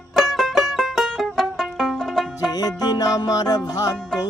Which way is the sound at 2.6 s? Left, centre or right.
Left.